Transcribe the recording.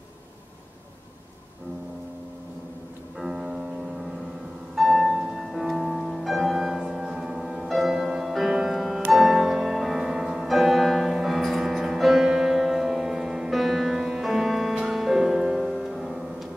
(no speech)